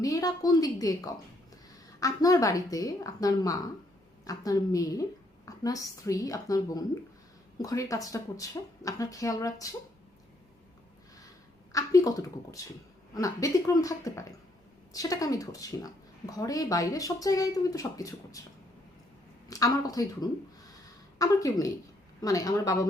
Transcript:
মেয়েরা কোন দিক দিয়ে কম? আপনার বাড়িতে আপনার মা, আপনার মেয়ে, আপনার স্ত্রী, আপনার বোন ঘরের কাজটা করছে, আপনার খেয়াল রাখছে, আপনি কতটুকু করছেন? না, ব্যতিক্রম থাকতে পারে, সেটাকে আমি ধরছি না। ঘরে বাইরে সব জায়গায় তুমি তো সব কিছু করছো। আমার কথাই ধরুন, আমার কেউ নেই, মানে আমার বাবা।